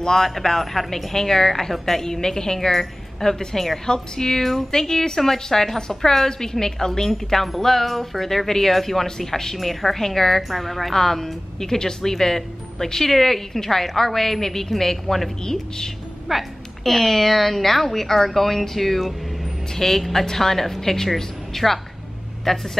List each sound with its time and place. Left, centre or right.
0.0 s speech: centre
3.8 s speech: left
16.3 s a woman's voice: centre
16.8 s a woman's voice: centre
19.7 s a woman's voice: centre